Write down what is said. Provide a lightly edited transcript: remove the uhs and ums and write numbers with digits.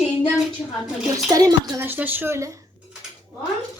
Şeyinden mi çıkartalım? Göstereyim arkadaşlar şöyle. Lan.